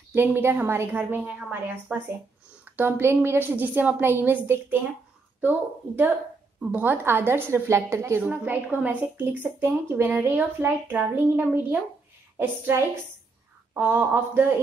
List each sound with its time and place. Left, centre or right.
0.1 s a woman's voice: right
8.2 s a woman's voice: centre
12.4 s a woman's voice: right